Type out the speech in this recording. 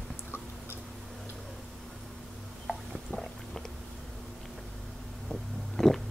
(no speech)